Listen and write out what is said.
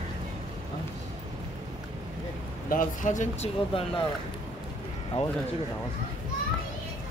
나 사진 찍어달라. 나와서 찍어, 나와서.